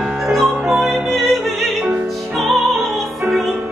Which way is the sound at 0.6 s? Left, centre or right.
Right.